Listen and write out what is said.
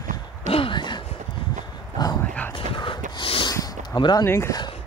Oh my god. Oh my god. I'm running.